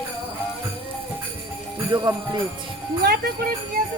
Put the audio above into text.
Puja complete.